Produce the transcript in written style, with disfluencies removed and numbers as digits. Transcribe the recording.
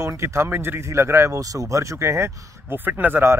उनकी thumb injury थी, लग रहा है वो उससे उभर चुके हैं, वो फिट नजर आ रहे हैं।